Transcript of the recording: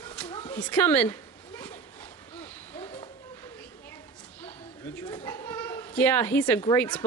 He's coming. Yeah, he's a great